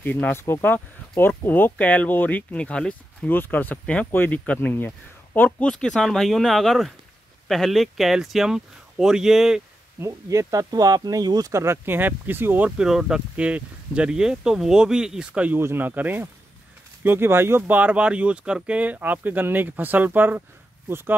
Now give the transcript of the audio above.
कीटनाशकों का, और वो कैल्वोर ही निखालिस यूज़ कर सकते हैं, कोई दिक्कत नहीं है। और कुछ किसान भाइयों ने अगर पहले कैल्शियम और ये तत्व आपने यूज़ कर रखे हैं किसी और प्रोडक्ट के ज़रिए, तो वो भी इसका यूज़ ना करें, क्योंकि भाइयों बार बार यूज़ करके आपके गन्ने की फसल पर उसका।